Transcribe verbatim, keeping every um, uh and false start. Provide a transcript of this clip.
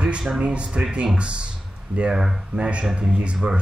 Krishna means three things. They are mentioned in this verse.